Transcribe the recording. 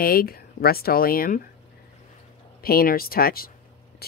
Egg, Rust-Oleum, Painter's Touch.